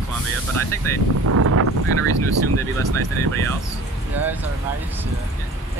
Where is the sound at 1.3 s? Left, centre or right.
Right.